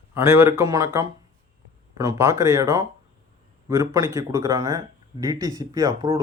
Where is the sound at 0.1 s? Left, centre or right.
Centre.